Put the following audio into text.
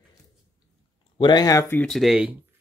What I have for you today